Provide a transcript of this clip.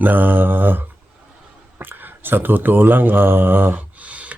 Na sa totoo lang,